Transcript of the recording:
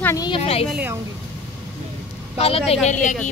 खानी है या फ्राइज? मैं ले आऊंगी। हालत देखे लिया की।